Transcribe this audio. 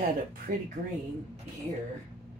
Had a pretty green here.